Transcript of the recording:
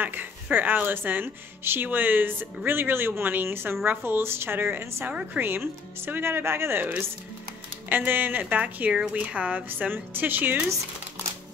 For Allison, she was really, really wanting some Ruffles cheddar and sour cream, so we got a bag of those. And then back here we have some tissues.